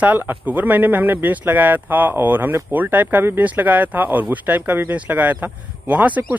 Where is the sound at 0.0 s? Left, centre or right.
Right.